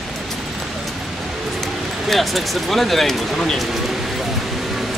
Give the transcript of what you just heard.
Qui se volete vengo, se no niente.